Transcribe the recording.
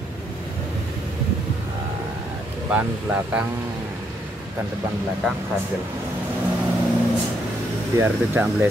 Depan belakang dan depan belakang ganjel biar tidak.